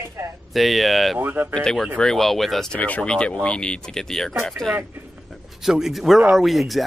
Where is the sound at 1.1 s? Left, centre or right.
Right.